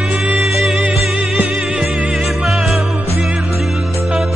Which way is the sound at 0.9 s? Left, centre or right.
Right.